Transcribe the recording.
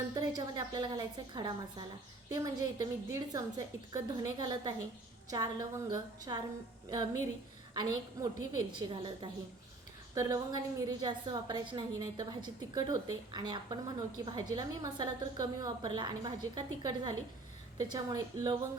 नंतर ह्याच्यामध्ये आपल्याला घालायचं आहे खडा मसाला. ते म्हणजे इथं मी 1.5 चमचा इतकं धने घालत आहे, 4 लवंग, 4 मिरी आणि एक मोठी वेलची घालत आहे. तर लवंग आणि मिरी जास्त वापरायची नाही, नाही तर भाजी तिखट होते आणि आपण म्हणू की भाजीला मी मसाला तर कमी वापरला आणि भाजी का तिखट झाली, त्याच्यामुळे लवंग.